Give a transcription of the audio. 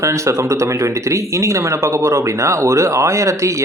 Friends, welcome to Tamil 23. இன்றைக்கி நம்ம என்ன பார்க்க போகிறோம் அப்படின்னா, ஒரு 1000